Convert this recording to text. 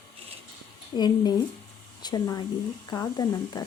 ಎಣ್ಣೆ ಚೆನ್ನಾಗಿ ಕಾದ ನಂತರ.